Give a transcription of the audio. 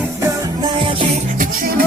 떠나야지.